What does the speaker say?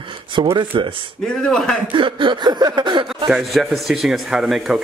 So what is this? Neither do I. Guys, Jeff is teaching us how to make coconut.